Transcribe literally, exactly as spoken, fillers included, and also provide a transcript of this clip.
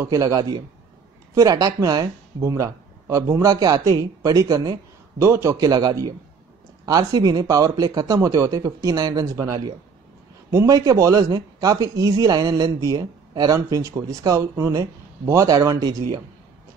चौके लगा दिए। फिर अटैक में आए बुमराह और बुमराह के आते ही पडिक्कल ने दो चौके लगा दिए। आरसीबी ने पावर प्ले खत्म होते होते उनसठ रन बना लिया। मुंबई के बॉलर्स ने काफ़ी easy line and length दी है एरॉन फिंच को, जिसका उन्होंने बहुत एडवांटेज लिया।